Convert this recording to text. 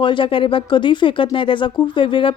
बॉलच्या carry bag कधीही फेकत नाही, त्याचा खूप वेगवेगळ्या.